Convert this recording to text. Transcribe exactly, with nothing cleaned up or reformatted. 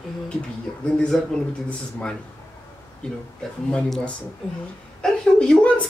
Ke beer. Then there's that one with this is money. You know, that money muscle. Mm-hmm. And he, he wants.